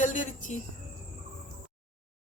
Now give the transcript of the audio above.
তেল দিয়ে দিচ্ছি।